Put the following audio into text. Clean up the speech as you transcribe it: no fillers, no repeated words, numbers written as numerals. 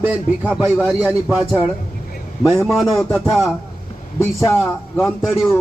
બેન ભીખાભાઈ વારિયાની પાછળ મહેમાનો તથા ડીસા ગામતળિયું.